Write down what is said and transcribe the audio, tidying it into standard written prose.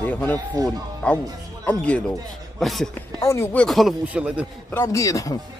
They 140. I'm getting those. I don't even wear colorful shit like this, but I'm getting them.